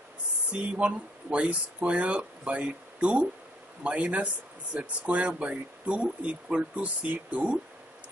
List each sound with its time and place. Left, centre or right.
0.5 s speech: right